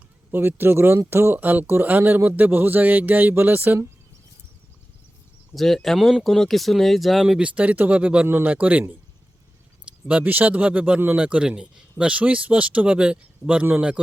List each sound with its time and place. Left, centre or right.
0.3 s speech: right
5.5 s speech: centre; by 8.8 s right
9.8 s speech: centre